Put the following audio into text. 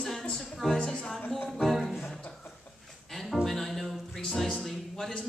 And surprises I'm more wary at. And when I know precisely what is